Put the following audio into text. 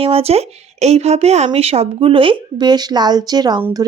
নেওয়া যায়। এইভাবে আমি সবগুলোই বেশ লালচে রং ধরে।